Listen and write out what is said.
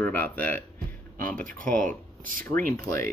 About that, but they're called Screenplays.